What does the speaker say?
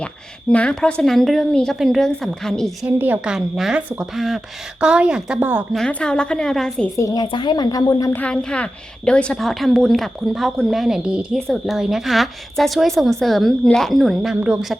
นะ เพราะฉะนั้นเรื่องนี้ก็เป็นเรื่องสำคัญอีกเช่นเดียวกันนะ สุขภาพ ก็อยากจะบอกนะ ชาวลัคนาราศีสิงห์อยากจะให้มันทำบุญทำทานค่ะ โดยเฉพาะทำบุญกับคุณพ่อคุณแม่เนี่ยดีที่สุดเลยนะคะ จะช่วยส่งเสริมและหนุนนำดวงชะ